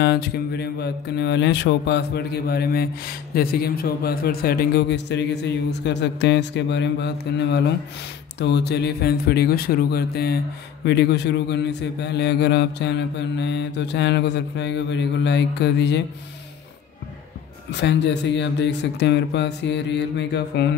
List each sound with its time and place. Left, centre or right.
0.0 s a man's voice: left
17.6 s a man's voice: left